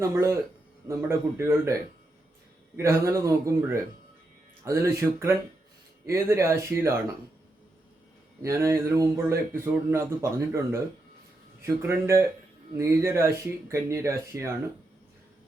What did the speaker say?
നമ്മൾ നമ്മുടെ കുട്ടികളുടെ ഗ്രഹനില നോക്കുമ്പോൾ അതിൽ ശുക്രൻ ഏത് രാശിയിലാണ്? ഞാൻ ഇതിനു മുമ്പുള്ള എപ്പിസോഡിനകത്ത് പറഞ്ഞിട്ടുണ്ട്. ശുക്രന്റെ നീചരാശി കന്യരാശിയാണ്.